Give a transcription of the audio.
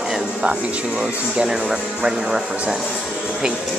And Papi Chulo's getting ready to represent. Peace.